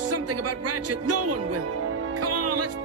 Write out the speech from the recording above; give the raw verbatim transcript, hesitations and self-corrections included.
Something about Ratchet, no one will. Come on, let's.